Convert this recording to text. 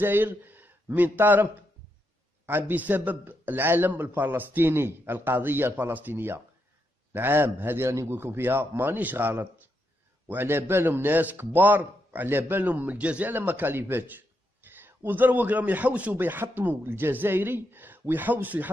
الجزائر من طرف بسبب العلم الفلسطيني، القضية الفلسطينية. نعم، هذه راني نقول لكم فيها مانيش غلط، وعلى بالهم ناس كبار، على بالهم الجزائر ما كاليفاتش، وذروك راهم يحوسوا بيحطموا الجزائري ويحوسوا.